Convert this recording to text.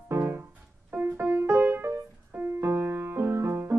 (no speech)